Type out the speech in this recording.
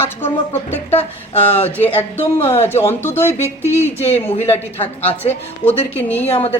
কাজকর্ম প্রত্যেকটা যে একদম যে অন্ত্যোদয় ব্যক্তি যে মহিলাটি আছে ওদেরকে নিয়ে আমাদের।